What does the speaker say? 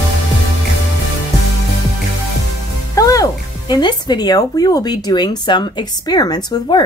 Hello! In this video, we will be doing some experiments with words.